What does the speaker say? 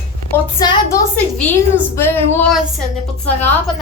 Оце досить вільно збереглося, не поцарапане.